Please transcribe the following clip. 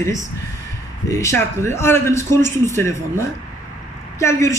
Şartları aradınız, konuştunuz telefonla. Gel görüş.